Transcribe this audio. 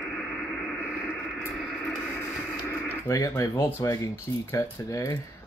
I got my Volkswagen key cut today.